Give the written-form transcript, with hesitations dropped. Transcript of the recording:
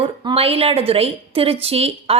Mayiladuthurai, Trichy,